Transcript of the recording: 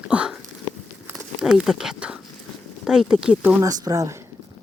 О, та й таке то. Та й такі то у нас справи.